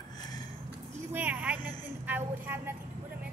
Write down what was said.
Either way, I had nothing. I would have nothing to put them in.